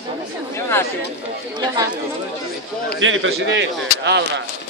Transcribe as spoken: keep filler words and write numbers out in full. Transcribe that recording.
Un attimo. Vieni Presidente, Laura.